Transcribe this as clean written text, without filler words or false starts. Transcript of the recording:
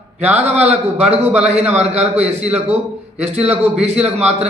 పేదవాళ్లకు, బడుగు బలహీన వర్గాలకు, ఎస్సీలకు, ఎస్టీలకు, బీసీలకు మాత్రమే.